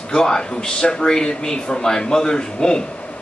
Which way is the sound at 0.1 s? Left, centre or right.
Centre.